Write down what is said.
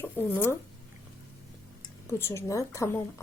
Unu bu cürlə tamam.